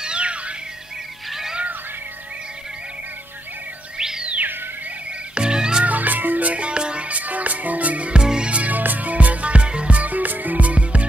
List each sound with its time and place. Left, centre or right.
0.0 s music: right
5.3 s music: right
5.9 s cat: right
6.6 s music: right
7.1 s music: right
8.1 s music: right
8.6 s music: right
10.0 s music: right